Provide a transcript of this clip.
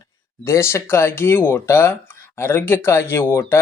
ದೇಶಕ್ಕಾಗಿ ಓಟ, ಆರೋಗ್ಯಕ್ಕಾಗಿ ಓಟ.